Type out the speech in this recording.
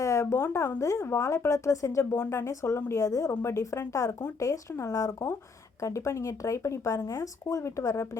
போண்டா வந்து வாழைப்பழத்தில் செஞ்ச போண்டானே சொல்ல முடியாது, ரொம்ப டிஃப்ரெண்ட்டாக இருக்கும், டேஸ்ட்டும் நல்லாயிருக்கும். கண்டிப்பாக நீங்கள் ட்ரை பண்ணி பாருங்கள். ஸ்கூல் விட்டு வர்ற.